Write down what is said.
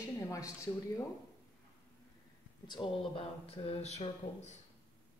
In my studio. It's all about circles.